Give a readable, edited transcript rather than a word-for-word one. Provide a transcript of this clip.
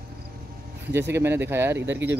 जैसे कि मैंने देखा यार, इधर की जो।